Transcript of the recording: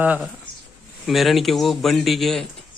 ಮೆರವಣಿಗೆವು ಬಂಡಿಗೆ.